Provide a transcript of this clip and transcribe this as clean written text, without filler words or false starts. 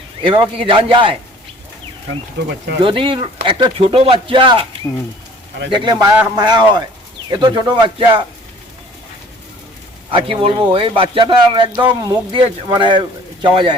এভাবে কি জান যায়? যদি একটা ছোট বাচ্চা দেখলে মায়া মায়া হয়, এত ছোট বাচ্চা, আর কি বলবো, এই বাচ্চাটার একদম মুখ দিয়ে মানে চাওয়া যায়।